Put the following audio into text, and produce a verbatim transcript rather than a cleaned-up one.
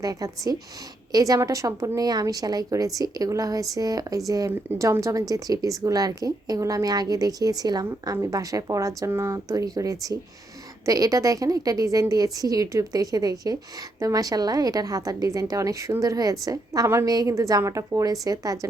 দেখাচ্ছি। এই জামাটা সম্পূর্ণই আমি সেলাই করেছি। এগুলো হয়েছে ওই যে জমজমের যে থ্রি পিসগুলো আর কি, এগুলো আমি আগে দেখিয়েছিলাম, আমি বাসায় পরার জন্য তৈরি করেছি। তো এটা দেখেন একটা ডিজাইন দিয়েছি ইউটিউব দেখে দেখে। তো মাশাআল্লাহ এটার হাতার ডিজাইনটা অনেক সুন্দর হয়েছে। আমার মেয়ে কিন্তু জামাটা পরেছে, তার জন্য।